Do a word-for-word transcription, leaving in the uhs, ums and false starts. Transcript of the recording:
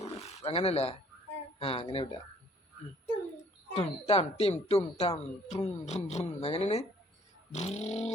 അങ്ങനല്ലേ? ആ, അങ്ങനെ വിടുക. ടും ടം ടിം ടും ടം ടും ടും ടും അങ്ങനെയാണ്.